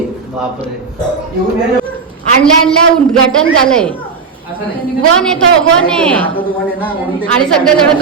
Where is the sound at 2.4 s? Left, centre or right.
Centre.